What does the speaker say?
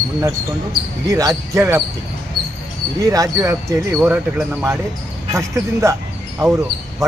ಮುನ್ನಡೆಸ್ಕೊಂಡು ಇಡೀ ರಾಜ್ಯ ವ್ಯಾಪ್ತಿಯಲ್ಲಿ ಹೋರಾಟಗಳನ್ನು ಮಾಡಿ ಕಷ್ಟದಿಂದ ಅವರು.